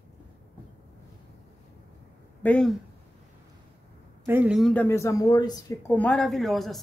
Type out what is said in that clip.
Bem, bem linda, meus amores. Ficou maravilhosa.